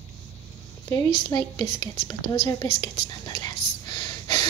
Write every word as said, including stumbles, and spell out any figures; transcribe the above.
Very slight biscuits, but those are biscuits nonetheless.